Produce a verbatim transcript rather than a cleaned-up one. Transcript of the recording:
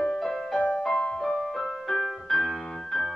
(no speech)